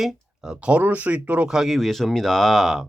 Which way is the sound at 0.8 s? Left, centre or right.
Right.